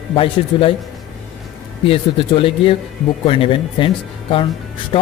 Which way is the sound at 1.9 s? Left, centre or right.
Left.